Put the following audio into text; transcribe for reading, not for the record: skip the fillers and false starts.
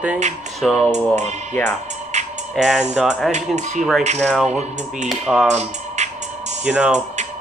Thing. So, yeah. And as you can see right now, we're going to be, you know,